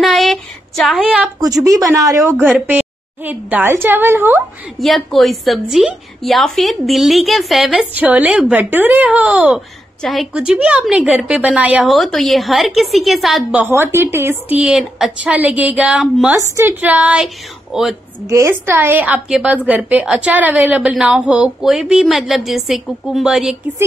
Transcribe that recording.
बनाए, चाहे आप कुछ भी बना रहे हो घर पे, चाहे दाल चावल हो या कोई सब्जी या फिर दिल्ली के फेमस छोले भटूरे हो, चाहे कुछ भी आपने घर पे बनाया हो तो ये हर किसी के साथ बहुत ही टेस्टी एंड अच्छा लगेगा। Must try. और गेस्ट आए आपके पास घर पे, अचार अवेलेबल ना हो, कोई भी मतलब जैसे कुकुम्बर या किसी।